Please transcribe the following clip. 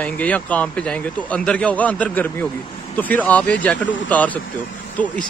जाएंगे या काम पे जाएंगे तो अंदर क्या होगा, अंदर गर्मी होगी, तो फिर आप ये जैकेट उतार सकते हो। तो इस।